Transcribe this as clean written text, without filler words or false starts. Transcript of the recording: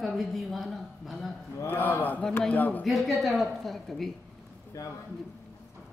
कभी दीवाना भला, वरना यूं गिर के तड़पता कभी। क्या बात।